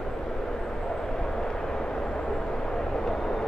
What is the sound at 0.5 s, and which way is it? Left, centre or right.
Vehicle, centre.